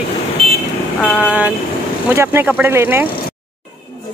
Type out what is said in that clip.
मुझे अपने कपड़े लेने।